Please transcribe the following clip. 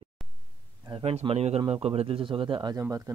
Hi friends, money maker में आपका बड़े दिल से स्वागत है। आज हम बात करने।